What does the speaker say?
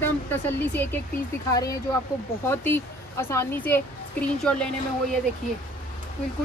एकदम तसल्ली से एक एक पीस दिखा रहे हैं जो आपको बहुत ही आसानी से स्क्रीनशॉट लेने में हो। ये देखिए बिल्कुल।